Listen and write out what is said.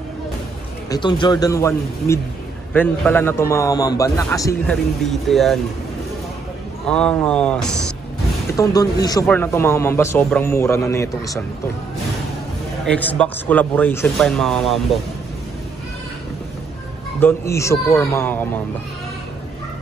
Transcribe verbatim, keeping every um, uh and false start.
Itong Jordan one mid rin pala na to mga kamamba. Nakasale na rin dito yan. Angas. Itong Don Issue four na to mga kamamba, sobrang mura na nitong isang to. Xbox collaboration pa yan mga kamamba. Don Issue four mga kamamba.